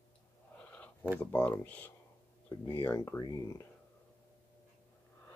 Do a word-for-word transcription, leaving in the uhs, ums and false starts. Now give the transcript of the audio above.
All the bottoms, it's like neon green.